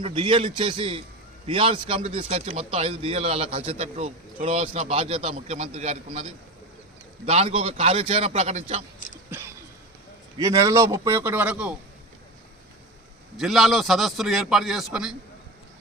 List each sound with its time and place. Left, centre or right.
0.0 s a man's voice: right
7.3 s a man's voice: right
10.3 s a man's voice: centre
13.3 s a man's voice: centre